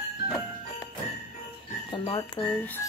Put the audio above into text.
The markers.